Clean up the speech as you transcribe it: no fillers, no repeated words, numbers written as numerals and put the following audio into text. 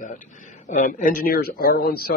that. Engineers are on site.